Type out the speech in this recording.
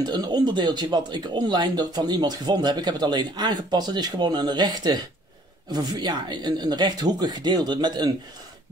Een onderdeeltje wat ik online van iemand gevonden heb. Ik heb het alleen aangepast. Het is gewoon een rechthoekig gedeelte met een